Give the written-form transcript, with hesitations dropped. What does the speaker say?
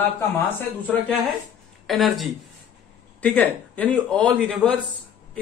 आपका मास है, दूसरा क्या है? एनर्जी, ठीक है। यानी ऑल यूनिवर्स।